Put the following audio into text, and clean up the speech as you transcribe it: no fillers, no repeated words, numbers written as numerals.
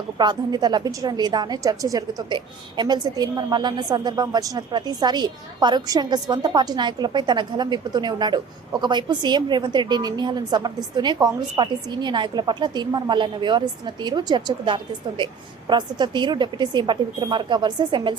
ప్రాధాన్యత లభించడం లేదా అనే చర్చ జరుగుతుంది. ఎమ్మెల్సీ తీన్మార్ మల్లన్న సందర్భం వచ్చిన ప్రతిసారి పరోక్షంగా స్వంత పార్టీ నాయకులపై తన గళం విప్పుతూనే ఉన్నాడు. ఒకవైపు సీఎం రేవంత్ రెడ్డి నిర్ణయాలను సమర్థిస్తూనే కాంగ్రెస్ పార్టీ సీనియర్ నాయకుల పట్ల తీన్మార్ మల్లన్న వ్యవహరిస్తున్న తీరు చర్చకు దారితీస్తుంది. ప్రస్తుత తీరు deputy CM Bhatti Vikramarka versus MLC.